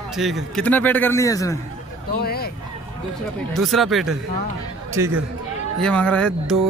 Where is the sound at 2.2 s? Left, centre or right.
Left.